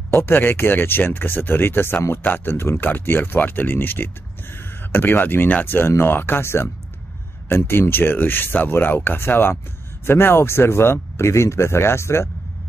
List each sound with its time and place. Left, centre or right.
0.1 s speech: left